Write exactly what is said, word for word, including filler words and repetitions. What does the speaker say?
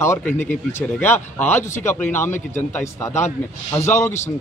और कहीं ना कहीं पीछे रह गया। आज उसी का परिणाम है कि जनता इस तादाद में हजारों की संख्या।